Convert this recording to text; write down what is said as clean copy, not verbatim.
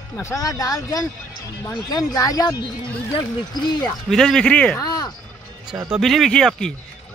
मसाला डाल के बनके जाएगा, विदेश बिक्री है। विदेश बिक्री है? हाँ। अच्छा, तो अभी नहीं बिकी आपकी?